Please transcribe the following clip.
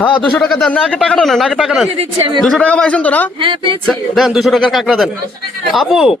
হ্যাঁ, 200 টাকা দেন না, আগে টাকাটা নেন, আগে টাকা নেন। 200 টাকা পাইছেন তো না? হ্যাঁ, পেয়েছি। দেন 200 টাকার কাঁকড়া দেন। আপু।